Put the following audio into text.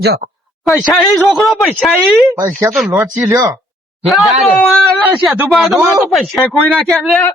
જો. પૈસા ઈ છોકરો, પૈસા ઈ. પૈસા તો લોટ લ્યો. સેધુભા તો મારે તો પૈસા કોઈ નાખ્યા લે.